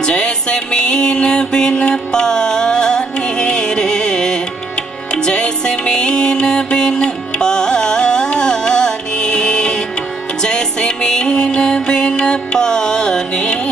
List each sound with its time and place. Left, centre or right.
0.0 s music: centre